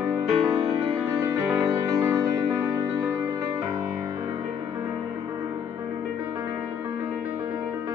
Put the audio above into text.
(no speech)